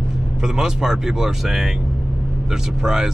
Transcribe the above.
For the most part, people are saying they're surprised.